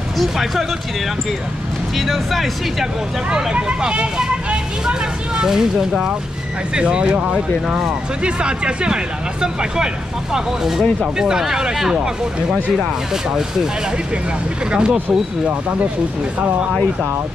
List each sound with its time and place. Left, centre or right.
0.2 s speech: centre
2.0 s speech: centre; by 7.3 s right
7.6 s speech: centre
8.2 s speech: centre
14.7 s speech: centre